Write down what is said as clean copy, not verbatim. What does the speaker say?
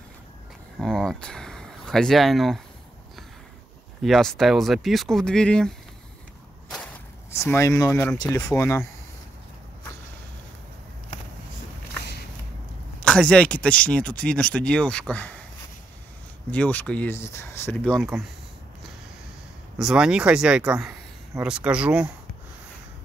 Вот. Хозяину я оставил записку в двери с моим номером телефона. Хозяйке, точнее, тут видно, что девушка. Девушка ездит с ребенком. Звони, хозяйка, расскажу.